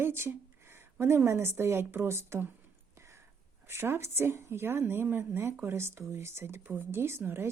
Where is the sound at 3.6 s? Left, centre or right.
Right.